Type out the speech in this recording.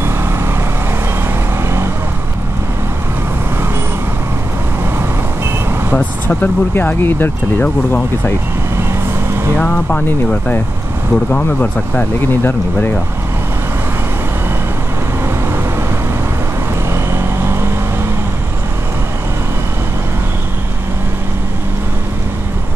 बस छतरपुर के आगे इधर चले जाओ गुड़गांव की साइड, यहाँ पानी नहीं भरता है। गुड़गांव में भर सकता है लेकिन इधर नहीं भरेगा।